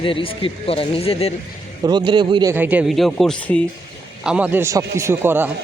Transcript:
Script করা, নিজেদের রোদ্রে বুইরে খাইটে ভিডিও করছি, আমাদের সব কিছু করা।